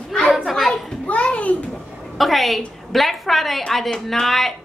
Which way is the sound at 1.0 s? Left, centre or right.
Left.